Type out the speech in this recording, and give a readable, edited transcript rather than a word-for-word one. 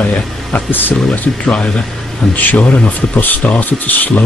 At the silhouetted driver, and sure enough the bus started to slow.